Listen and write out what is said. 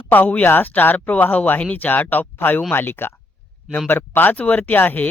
पाहूया स्टार प्रवाह वाहिनीच्या टॉप 5 मालिका. नंबर 5 वरती आहे.